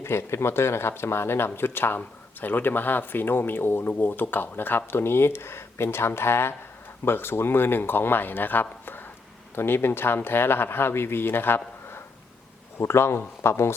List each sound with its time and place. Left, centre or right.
0.0 s speech: left